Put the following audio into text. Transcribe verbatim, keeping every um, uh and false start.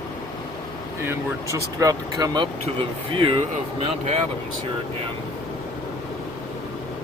And we're just about to come up to the view of Mount Adams here again.